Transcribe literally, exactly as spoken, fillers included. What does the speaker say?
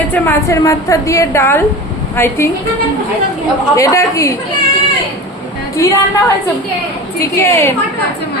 হয়েছে মাছের মাথা দিয়ে ডাল, I think. এটা কি কি রান্না হয়েছে? চিকেন।